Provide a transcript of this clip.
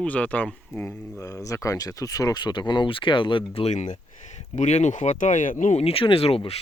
Там заканчується. Тут 40 соток. Воно вузьке, але длинне. Бур'яну хватає. Ну, нічого не зробиш.